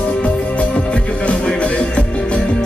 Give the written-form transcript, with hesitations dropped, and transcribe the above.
I think you'll get away with it.